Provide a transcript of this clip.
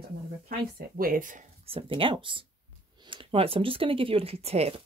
I'm going to replace it with something else. Right, so I'm just going to give you a little tip.